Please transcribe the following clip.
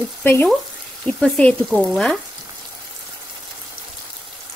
உப்பையும் இப்போ சேர்த்துக்கோங்க.